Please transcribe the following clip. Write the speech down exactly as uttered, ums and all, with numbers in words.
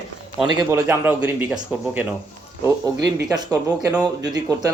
অনেকে বলে যে আমরা অগ্রিম বিকাশ করব কেন, অগ্রিম বিকাশ করব কেন যদি করতে।